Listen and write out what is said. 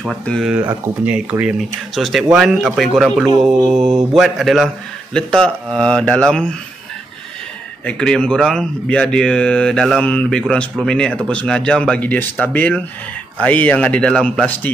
Water aku punya aquarium ni. So step 1, apa yang korang perlu buat adalah letak dalam aquarium korang, biar dia dalam lebih kurang 10 minit ataupun setengah jam, bagi dia stabil. Air yang ada dalam plastik.